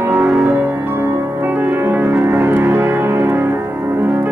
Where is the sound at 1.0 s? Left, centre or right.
Right.